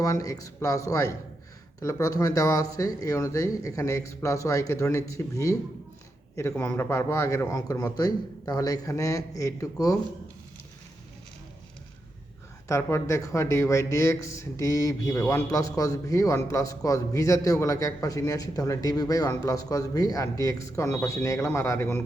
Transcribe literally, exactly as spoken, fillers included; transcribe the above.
সমান x plus Y. তাহলে প্রথমে দেওয়া আছে এই অনুযায়ী এখানে এক্স প্লাস ওয়াইকে ধরে নিচ্ছি ভি, এরকম আমরা পারবো আগের অঙ্কের মতোই। তাহলে এখানে এইটুকু, তারপর দেখো d by dx d v by one plus cos v, one plus cos v জাতীয়গুলোকে এক পাশে নিয়ে আসি, তাহলে dv by one plus cos v আর ডিএক্সকে অন্য পাশে নিয়ে গেলাম আর আর গুণ।